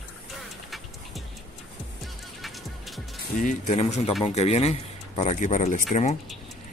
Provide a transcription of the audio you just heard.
Y tenemos un tapón que viene para aquí, para el extremo.